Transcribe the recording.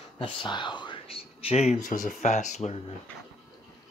That's not how it works. James was a fast learner.